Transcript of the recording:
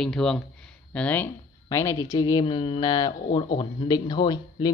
Bình thường. Đấy, máy này thì chơi game là ổn định thôi. Liên.